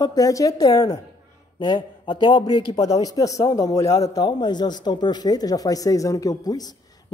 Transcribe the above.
PET é eterna, né? Até eu abri aqui para dar uma inspeção, dar uma olhada e tal, mas elas estão perfeitas, já faz 6 anos que eu pus.